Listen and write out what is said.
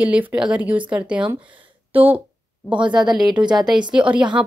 Lift अगर use करते हैं हम तो बहुत ज़्यादा लेट हो जाता है इसलिए। और यहाँ।